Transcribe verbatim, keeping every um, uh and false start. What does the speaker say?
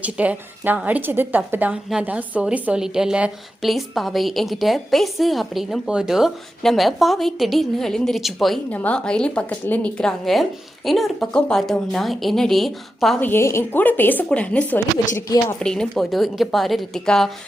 வச்சுட்டேன். நான் அடித்தது தப்பு தான், நான் தான் சாரி சொல்லிட்டேன்ல, ப்ளீஸ் பாவை என்கிட்ட பேசு அப்படின்னு போதும் நம்ம பாவை திடீர்னு எழுந்திரிச்சு போய் நம்ம அயலி பக்கத்தில் நிற்கிறாங்க. இன்னொரு பக்கம் பார்த்தோம்னா, என்னடி பாவையை என் கூட பேசக்கூடாதுன்னு சொல்லி வச்சிருக்கியா அப்படின்னு போதும், இங்கே பாரு ரித்திகா.